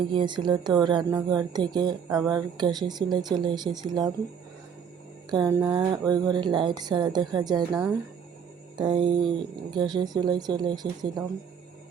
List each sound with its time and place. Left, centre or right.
0.1 s speech: right
5.3 s speech: centre
7.7 s speech: centre
8.8 s speech: right